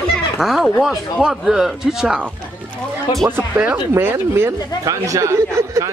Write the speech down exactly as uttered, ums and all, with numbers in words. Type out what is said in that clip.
How what what the teacher? What spell man man? Kanja.